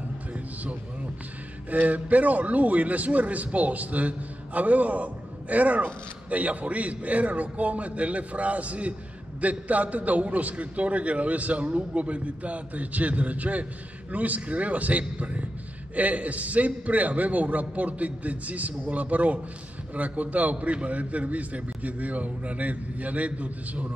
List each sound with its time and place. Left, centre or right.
1.7 s a man's voice: right